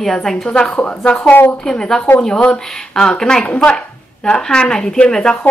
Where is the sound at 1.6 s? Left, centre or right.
Centre.